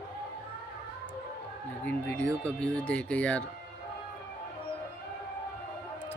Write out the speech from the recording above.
लेकिन वीडियो का व्यूज देख के यार।